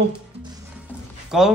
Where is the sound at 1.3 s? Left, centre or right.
Centre.